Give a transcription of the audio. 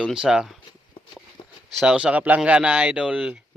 Unsa sa usa ka planggana, idol.